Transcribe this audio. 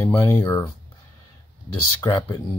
Money or just scrap it and